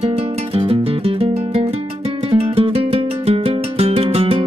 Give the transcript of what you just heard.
(no speech)